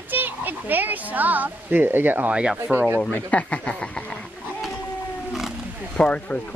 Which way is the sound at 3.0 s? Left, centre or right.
Left.